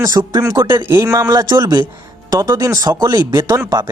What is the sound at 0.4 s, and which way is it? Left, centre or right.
Speech, right.